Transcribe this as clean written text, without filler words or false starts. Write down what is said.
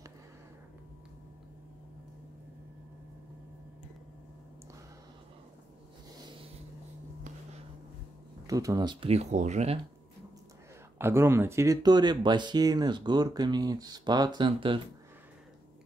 Тут у нас прихожая. Огромная территория, бассейны с горками, спа-центр.